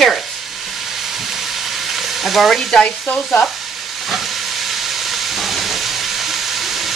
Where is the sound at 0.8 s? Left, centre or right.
Centre.